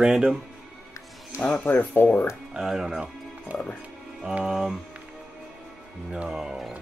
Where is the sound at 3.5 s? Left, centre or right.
Right.